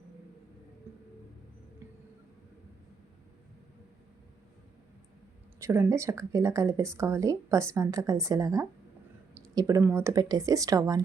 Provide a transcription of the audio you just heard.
చూడండి, చక్కగా ఇలా కలిపేసుకోవాలి పసుపు అంతా కలిసేలాగా. ఇప్పుడు మూత పెట్టేసి స్టవ్ ఆన్.